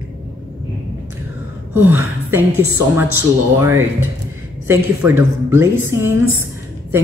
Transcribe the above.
Oh, thank you so much, Lord. Thank you for the blessings.